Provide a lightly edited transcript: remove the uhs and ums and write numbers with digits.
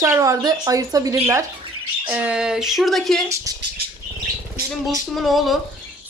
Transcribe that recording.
Vardı, ayırtabilirler. Şuradaki benim bulutumun oğlu.